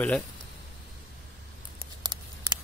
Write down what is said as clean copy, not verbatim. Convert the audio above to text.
Böyle.